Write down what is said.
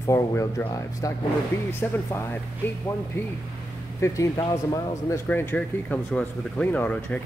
Four-wheel drive, stock number B7581P. 15,000 miles in this Grand Cherokee, comes to us with a clean auto check.